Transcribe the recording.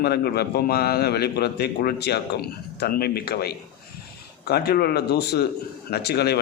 மரங்கள் வெப்பமாக வெளிப்புறத்தை குளிர்ச்சியாக்கும் தன்மை மிக்கவை. காற்றில் உள்ள தூசு நச்சுகளை.